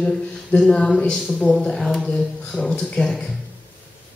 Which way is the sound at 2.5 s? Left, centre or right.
Centre.